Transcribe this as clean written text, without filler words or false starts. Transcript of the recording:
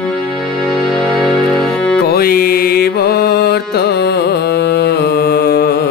কৈবর্ত।